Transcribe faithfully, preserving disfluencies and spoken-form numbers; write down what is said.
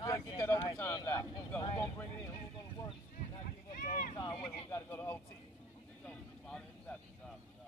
Get that overtime lap. Let's go. We're gonna bring it in. We're gonna work. Not give up the whole entire way. We gotta go to O T. Let's go. Ball in. Good job.